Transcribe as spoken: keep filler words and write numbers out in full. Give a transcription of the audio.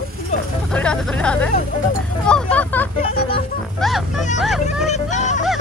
돌려야 돼, 돌려야 돼.